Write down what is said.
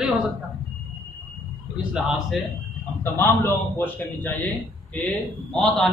नहीं हो सकता। तो इस लिहाज से हम तमाम लोगों को कोशिश करनी चाहिए कि मौत आने।